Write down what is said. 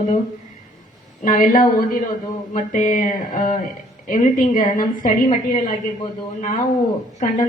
ನಾವೆಲ್ಲ ಓದಿರೋದು ಮತ್ತೆ ಎವ್ರಿಥಿಂಗ್, ನಮ್ಮ ಸ್ಟಡಿ ಮಟೀರಿಯಲ್ ಆಗಿರ್ಬೋದು, ನಾವು ಕಂಡ.